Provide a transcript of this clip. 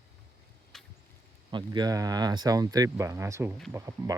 Mag sound trip ba? Kaso baka